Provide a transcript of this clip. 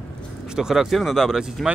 Что характерно, да, обратите внимание.